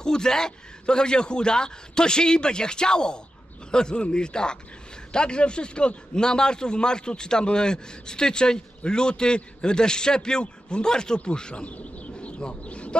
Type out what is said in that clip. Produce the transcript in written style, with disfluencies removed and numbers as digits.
Chudzę, trochę będzie chuda, to się jej będzie chciało. Rozumiesz, tak. Także wszystko na marcu, w marcu, czy tam styczeń, luty, będę szczepił, w marcu puszczam. No. To